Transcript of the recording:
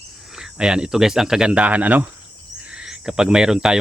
Ayan, ito guys ang kagandahan ano. Kapag mayroon tayong